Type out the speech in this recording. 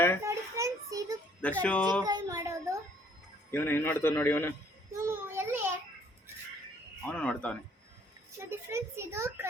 ನೋಡಿ ಫ್ರೆಂಡ್ಸ್, ಇದು ದರ್ಶು. ಕರ್ಜಿಕಾಯಿ ಮಾಡೋದು. ಇವನು ಹೆಂಗ್ ನೋಡ್ತಾನೆ ನೋಡಿ ಇವನು. ಇವನು ಎಲ್ಲಿ? ಅವನು ನೋಡ್ತಾವನೆ. ನೋಡಿ ಫ್ರೆಂಡ್ಸ್, ಇದು.